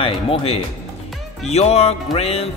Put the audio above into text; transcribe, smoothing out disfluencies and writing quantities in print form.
Morrer. Your